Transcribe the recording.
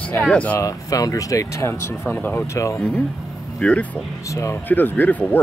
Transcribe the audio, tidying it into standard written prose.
And Yes. Founders Day tents in front of the hotel. Mm-hmm. Beautiful. So she does beautiful work.